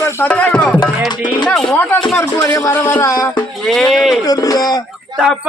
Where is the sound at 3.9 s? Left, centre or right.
Centre.